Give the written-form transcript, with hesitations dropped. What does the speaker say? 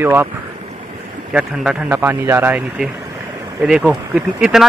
हो आप, क्या ठंडा ठंडा पानी जा रहा है नीचे। ये देखो इतना।